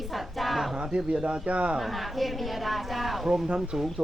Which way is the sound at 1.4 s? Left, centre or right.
Right.